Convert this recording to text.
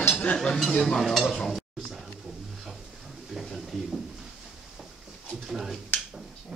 วันนี้เย็นมาแล้วสอง สารผมนะครับเป็นการทีม คุณทนาย